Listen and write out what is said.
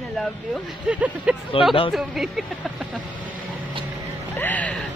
I love you. Sold out. Too big.